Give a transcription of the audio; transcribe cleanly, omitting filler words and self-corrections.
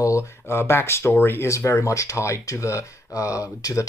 Backstory is very much tied to the